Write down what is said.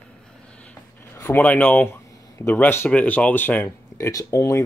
From what I know, the rest of it is all the same. It's only